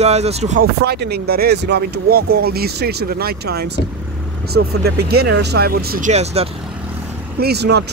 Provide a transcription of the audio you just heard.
Guys, as to how frightening that is, you know, I mean, to walk all these streets in the night times. So for the beginners, I would suggest that please do not.